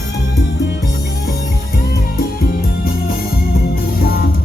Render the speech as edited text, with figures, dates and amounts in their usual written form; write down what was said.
อยาก